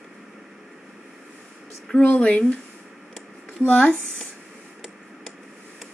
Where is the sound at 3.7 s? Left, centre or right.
Left.